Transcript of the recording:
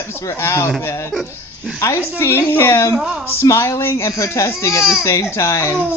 Lips were out, man. I've seen him smiling and protesting at the same time.